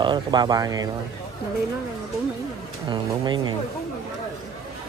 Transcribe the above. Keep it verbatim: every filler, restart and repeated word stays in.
Có ba ba ngàn thôi. Mà đi nó là bốn mấy ngàn. Ừ, bốn mấy ngàn.